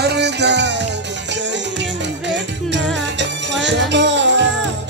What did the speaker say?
وردة بتزين بيتنا. شمعة.